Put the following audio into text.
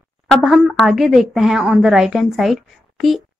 अब हम आगे देखते हैं on the right hand side कि